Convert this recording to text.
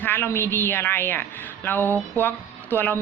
ค้าเรามีดีอะไรอ่ะ เราพวกตัวเรา